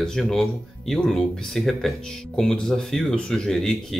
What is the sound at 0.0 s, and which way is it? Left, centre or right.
Speech, centre.